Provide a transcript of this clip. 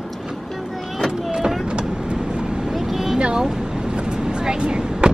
No. It's right here.